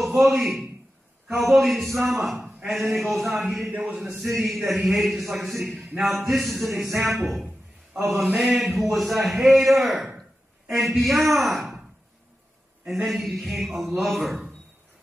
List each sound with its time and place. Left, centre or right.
0.0 s a man's voice: centre
3.7 s a man's voice: centre
4.4 s a man's voice: centre
8.0 s a man's voice: centre
12.8 s a man's voice: centre